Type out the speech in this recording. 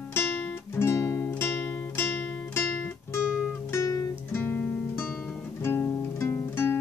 (no speech)